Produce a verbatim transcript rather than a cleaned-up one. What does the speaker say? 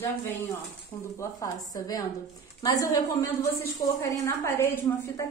Já vem, ó, com dupla face, tá vendo? Mas eu recomendo vocês colocarem na parede uma fita